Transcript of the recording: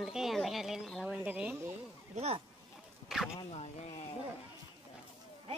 అందుకే ఎలా పోయింది ఇదిగో.